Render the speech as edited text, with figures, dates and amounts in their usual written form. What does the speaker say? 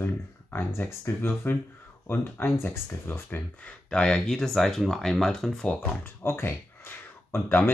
Ein Sechstel würfeln und ein Sechstel würfeln, da ja jede Seite nur einmal drin vorkommt. Okay, und damit